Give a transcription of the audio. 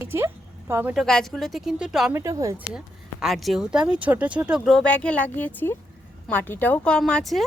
এই যে টমেটো গাছগুলোতে কিন্তু টমেটো হয়েছে। আর যেহেতু আমি ছোট ছোট গ্রো ব্যাগে লাগিয়েছি, মাটিটাও কম আছে।